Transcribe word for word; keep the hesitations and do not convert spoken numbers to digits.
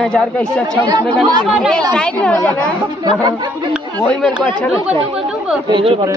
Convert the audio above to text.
हजार का इससे अच्छा उसमें का नहीं ले लूँ। वही मेरे को अच्छा लगता है।